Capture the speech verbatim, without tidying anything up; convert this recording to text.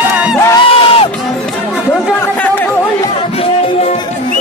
দুজন তবু লাগে।